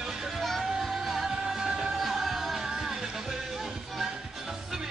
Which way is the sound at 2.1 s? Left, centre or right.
Centre.